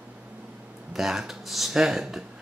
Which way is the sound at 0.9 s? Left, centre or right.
Centre.